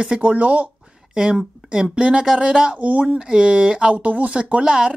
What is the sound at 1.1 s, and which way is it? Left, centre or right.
Speech, centre.